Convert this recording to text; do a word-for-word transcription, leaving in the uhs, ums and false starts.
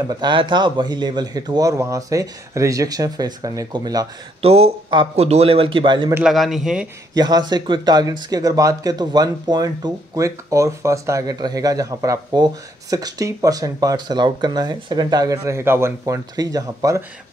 बताया था, वही लेवल हिट हुआ और वहां से रिजेक्शन फेस करने को मिला। तो आपको दो लेवल की बाय लिमिट लगानी है। यहाँ से क्विक टारगेट्स की अगर बात करें तो one point two quick और फर्स्ट टारगेट रहेगा, जहां पर आपको sixty percent part sell out करना है। सेकंड टारगेट रहेगा one point three, जहां पर।